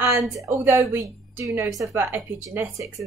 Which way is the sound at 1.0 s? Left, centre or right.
Right.